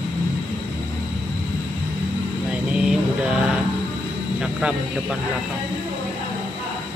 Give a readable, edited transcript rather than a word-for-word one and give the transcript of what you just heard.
Nah, ini udah cakram depan belakang.